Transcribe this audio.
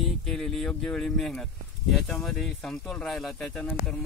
केलेली योग्य वेळी मेहनत याच्यामध्ये समतोल राहिला. त्याच्यानंतर.